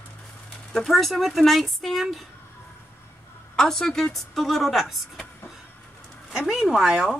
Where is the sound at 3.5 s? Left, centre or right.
Centre.